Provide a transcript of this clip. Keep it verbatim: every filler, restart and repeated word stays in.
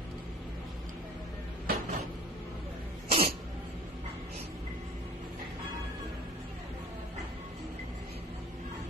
(no speech)